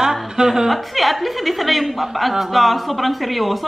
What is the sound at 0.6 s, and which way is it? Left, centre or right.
A woman's voice, centre.